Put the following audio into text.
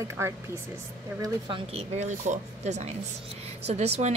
Like art pieces. They're really funky, really cool designs. So this one